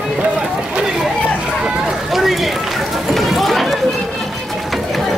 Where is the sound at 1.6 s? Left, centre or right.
Centre.